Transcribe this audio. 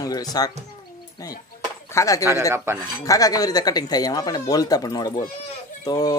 શાક નહીં, ખાગા કેવી રીતે કાપવાના, ખાગા કેવી રીતે કટિંગ થાય એમ આપણને બોલતા પણ નોડે બોલ. તો.